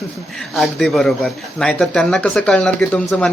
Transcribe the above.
अगदी बरोबर. नाहीतर त्यांना कसं कळणार की तुमचं मन.